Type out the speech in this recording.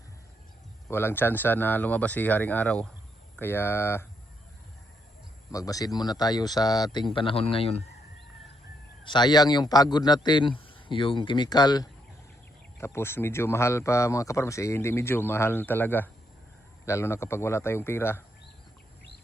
Walang tsansa na lumabas si Haring Araw. Kaya magmasid muna tayo sa ating panahon ngayon. Sayang yung pagod natin, yung chemical. Tapos medyo mahal pa, mga kaparmers. Eh, hindi medyo mahal talaga. Lalo na kapag wala tayong pira.